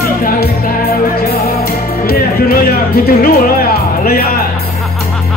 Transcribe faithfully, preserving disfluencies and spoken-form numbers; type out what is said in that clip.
Nè, từ nó ya, từ từ nó ya, là ya.